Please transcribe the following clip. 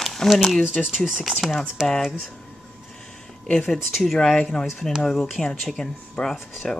I'm going to use just two 16-ounce bags. If it's too dry, I can always put another little can of chicken broth. So.